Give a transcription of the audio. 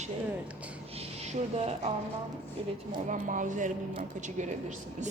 Şey. Evet. Şurada Alman üretimi olan Mauser bilmem kaçı görebilirsiniz.